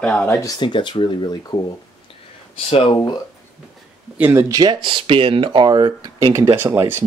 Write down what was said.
Out. I just think that's really, really cool. So in the JetSpin are incandescent lights, and